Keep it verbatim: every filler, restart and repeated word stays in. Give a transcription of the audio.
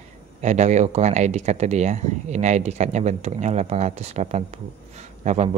Eh dari ukuran I D card tadi ya. Ini I D cardnya bentuknya delapan ratus delapan puluh.